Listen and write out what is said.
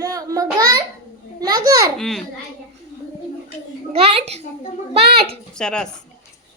મગર નગર. ઘાટ પાઠ. સરસ.